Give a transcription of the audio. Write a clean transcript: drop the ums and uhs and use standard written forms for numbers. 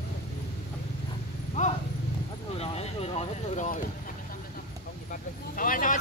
Hết người rồi, hết người rồi, hết người rồi.